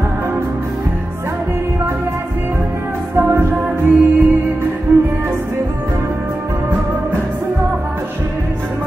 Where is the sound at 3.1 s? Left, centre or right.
Right.